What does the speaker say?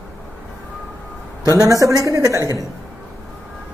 Tuan-tuan rasa boleh kena ke tak boleh kena?